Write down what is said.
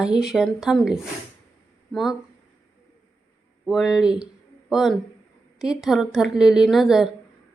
काही क्षण थांबली. मग वळली. पण ती थरथरलेली नजर.